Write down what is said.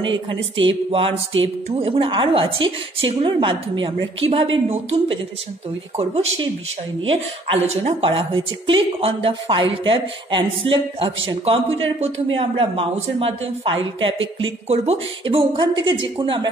এখানে step 1, step 2 এবং আরও আছে, সেগুলোর মাধ্যমে আমরা কিভাবে নতুন প্রেজেন্টেশন তৈরি করব সেই বিষয় নিয়ে আলোচনা করা হয়েছে। Click on the file tab and select option. কম্পিউটারের প্রথমে আমরা মাউসের মাধ্যমে ফাইল ট্যাবে ক্লিক করব এবং ওখান থেকে যে কোনো আমরা